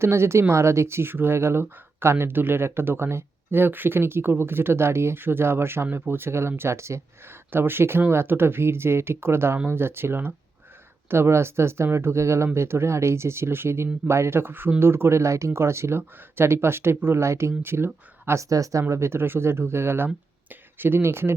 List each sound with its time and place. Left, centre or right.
0.0 s speech: right
18.3 s speech: right